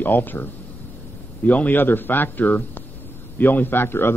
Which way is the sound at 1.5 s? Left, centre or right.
Left.